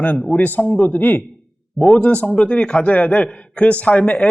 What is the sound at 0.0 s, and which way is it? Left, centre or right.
Speech, left.